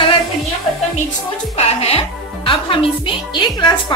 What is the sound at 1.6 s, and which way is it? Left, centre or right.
Speech, centre.